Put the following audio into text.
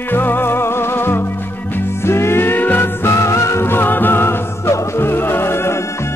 Si las almohadas hablaran.